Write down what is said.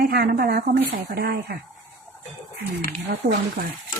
ไม่ทานน้ำปลาร้าก็ไม่ใส่ก็ได้ค่ะ เดี๋ยวเราตวงดีกว่า